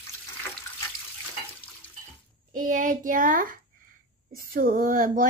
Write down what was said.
এয়া এতিয়া।